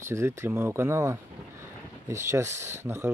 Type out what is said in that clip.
Зрители моего канала. И сейчас нахожусь.